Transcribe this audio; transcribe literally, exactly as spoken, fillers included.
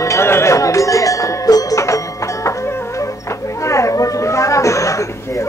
Άρα, κότσο την παράδοση.